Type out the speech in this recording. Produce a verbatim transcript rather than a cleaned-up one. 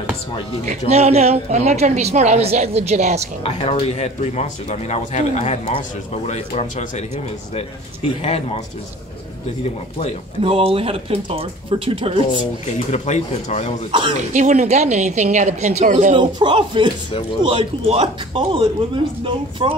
Be smart. You gave me a jar. No, no, I'm not trying to be smart. I was legit asking. I had already had three monsters. I mean, I was having, I had monsters, but what I what I'm trying to say to him is that he had monsters that he didn't want to play them. No, I only had a Pentar for two turns. Oh, okay, you could have played Pentar. That was a choice. He wouldn't have gotten anything out of Pentar, though. There was no profit. There was. Like, why call it when there's no profit?